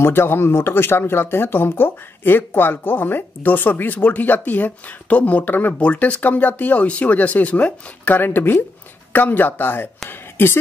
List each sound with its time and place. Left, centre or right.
0.0 s speech: left